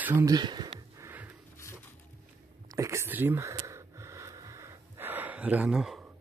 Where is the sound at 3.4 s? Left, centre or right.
Right.